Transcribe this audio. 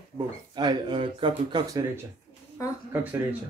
Bog. Ajde, kako se reče? A? Kako se reče?